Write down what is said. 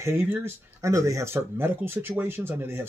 Behaviors. I know they have certain medical situations. I know they have